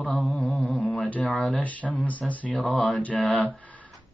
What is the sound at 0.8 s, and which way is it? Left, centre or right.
Speech, left.